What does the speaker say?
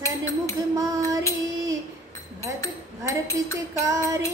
सन्मुख मारी भर पिचकारी।